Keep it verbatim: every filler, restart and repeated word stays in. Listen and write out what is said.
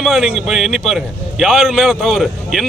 நீங்க இப்ப எண்ணி பாருங்க, யாரு மேல தவறு? எந்த.